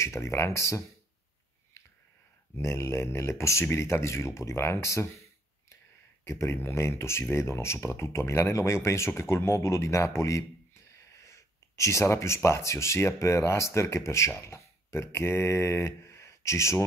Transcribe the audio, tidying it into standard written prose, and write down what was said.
Di Vranckx, nelle possibilità di sviluppo di Vranckx, che per il momento si vedono soprattutto a Milanello, ma io penso che col modulo di Napoli ci sarà più spazio sia per Aster che per Charles, perché ci sono